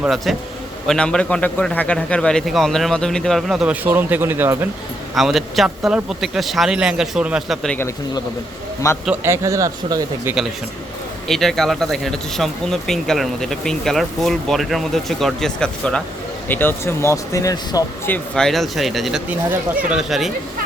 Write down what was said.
আছে, ওই নাম্বারে কন্ট্যাক্ট করে ঢাকার বাইরে থেকে অনলাইনের মাধ্যমে নিতে পারবেন অথবা শোরুম থেকেও নিতে পারবেন। আমাদের চারতলার প্রত্যেকটা শাড়ি লেহেঙ্গার শোরুমে আসলে আপনারা এই কালেকশনগুলো পাবেন। মাত্র 1800 টাকায় থাকবে কালেকশন। এটার কালারটা দেখেন, এটা হচ্ছে সম্পূর্ণ পিঙ্ক কালারের মধ্যে। এটা পিঙ্ক কালার, ফুল বডিটার মধ্যে হচ্ছে গর্জিয়াস কাজ করা। এটা হচ্ছে মসলিনের সবচেয়ে ভাইরাল শাড়িটা, যেটা 3500 টাকা শাড়ি।